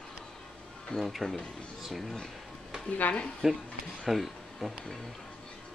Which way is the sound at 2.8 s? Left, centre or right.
Left.